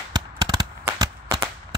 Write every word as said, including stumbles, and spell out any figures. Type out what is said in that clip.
(no speech)